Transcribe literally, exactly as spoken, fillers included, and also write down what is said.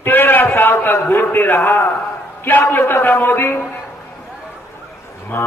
तेरह साल तक बोलते रहा। क्या बोलता था मोदी?